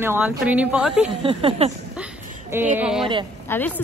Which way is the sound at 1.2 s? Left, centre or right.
Centre.